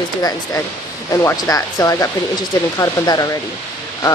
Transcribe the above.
Just do that instead and watch that. So I got pretty interested and caught up on that already.